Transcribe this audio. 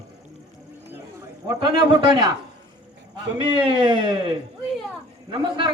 मोठ्यान्या मोठ्यान्या तुम्ही नमस्कार.